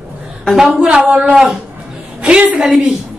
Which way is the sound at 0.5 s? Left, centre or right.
Centre.